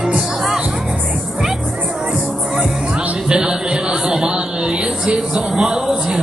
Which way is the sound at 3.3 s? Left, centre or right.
Centre.